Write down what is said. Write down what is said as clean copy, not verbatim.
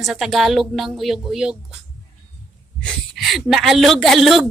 Sa Tagalog ng uyog-uyog. Naalog-alog.